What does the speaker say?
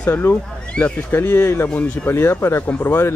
Salud, la Fiscalía y la Municipalidad para comprobar el